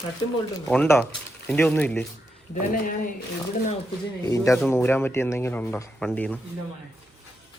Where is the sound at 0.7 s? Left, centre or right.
Centre.